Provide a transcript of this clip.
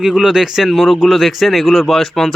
মুরগিগুলো দেখছেন, মোরগগুলো দেখছেন, এগুলোর বয়স 50।